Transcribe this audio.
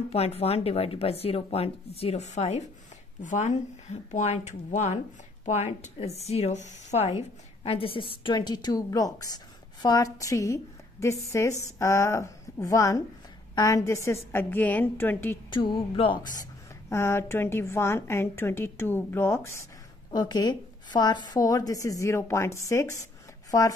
1.1 divided by 0.05, 1.1.05, and this is 22 blocks. For 3, this is 1, and this is again 22 blocks, 21 and 22 blocks. Okay, for 4, this is 0.6. For